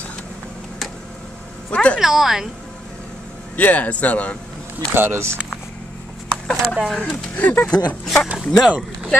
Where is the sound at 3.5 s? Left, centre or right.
Left.